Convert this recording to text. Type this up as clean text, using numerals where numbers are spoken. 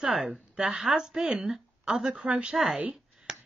So there has been other crochet.